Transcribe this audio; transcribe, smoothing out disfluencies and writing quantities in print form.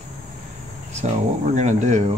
So what we're going to do